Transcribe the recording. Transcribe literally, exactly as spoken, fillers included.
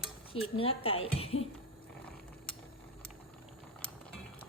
ฉีกเนื้อไก่